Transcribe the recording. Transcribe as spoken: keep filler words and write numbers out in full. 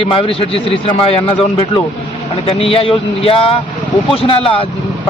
महावीर शेठजी श्रीश्रीमाळ यांना जाऊन भेटलो आणि त्यांनी या योज या उपोषणाला.